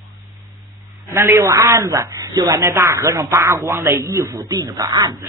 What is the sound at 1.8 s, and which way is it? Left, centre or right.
Speech, right.